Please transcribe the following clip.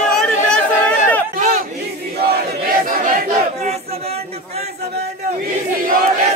பேச வேண்டும், பேச வேண்டும், பேச வேண்டும்.